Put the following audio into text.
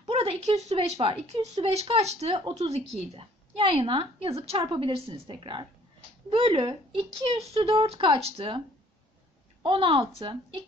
Burada 2 üssü 5 var. 2 üssü 5 kaçtı? 32 idi. Yan yana yazıp çarpabilirsiniz tekrar. Bölü 2 üssü 4 kaçtı? 16.